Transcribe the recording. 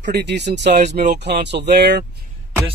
Pretty decent sized middle console there. This